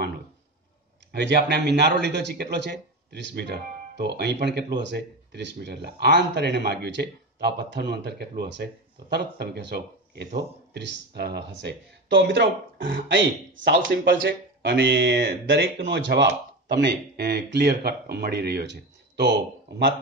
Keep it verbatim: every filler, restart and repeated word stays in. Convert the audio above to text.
હોય. હવે જે આપણે આ મિનારો લીધો છે કેટલો છે? ત્રીસ મીટર. તો અહીં પણ કેટલું હશે? ત્રીસ મીટર. એટલે આ અંતર એને માગ્યું છે, તો આ પથ્થરનું અંતર કેટલું હશે? તો તરત તમે કહેશો એ તો ત્રીસ હશે. તો મિત્રો, અહીં સાવ સિમ્પલ છે અને દરેકનો જવાબ તમને ક્લિયર કટ મળી રહ્યો છે. તો માત્ર.